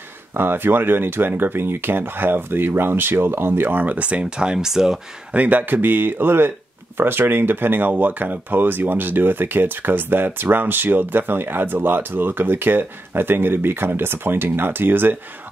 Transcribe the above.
If you want to do any two-handed gripping, you can't have the round shield on the arm at the same time, so I think that could be a little bit frustrating depending on what kind of pose you wanted to do with the kit, because that round shield definitely adds a lot to the look of the kit. I think it'd be kind of disappointing not to use it.